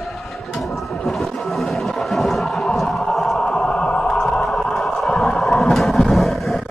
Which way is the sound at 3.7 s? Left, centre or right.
Centre.